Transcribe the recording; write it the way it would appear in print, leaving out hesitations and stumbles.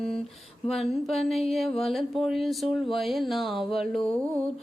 வன்பனைய வளர்பொழில் சூழ் வயல் நாவலூர்.